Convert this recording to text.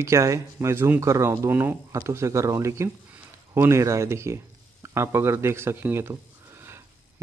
क्या है, मैं जूम कर रहा हूँ, दोनों हाथों से कर रहा हूँ, लेकिन हो नहीं रहा है। देखिए आप अगर देख सकेंगे तो।